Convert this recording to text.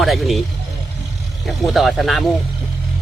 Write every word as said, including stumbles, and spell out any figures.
ได้อยู่นี่ กูต่อชนะหมู่